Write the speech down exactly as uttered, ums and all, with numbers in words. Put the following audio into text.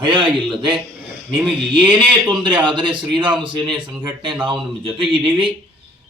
ಭಯ ಇಲ್ಲದೆ ನಿಮಗೆ ಏನೇ ತೊಂದರೆ ಆದರೆ ಶ್ರೀರಾಮ ಸೇನೆ ಸಂಘಟನೆ ನಾವು ನಿಮ್ಮ ಜೊತೆಗಿದ್ದೀವಿ.